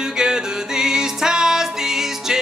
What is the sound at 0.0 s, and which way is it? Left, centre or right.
Music, centre.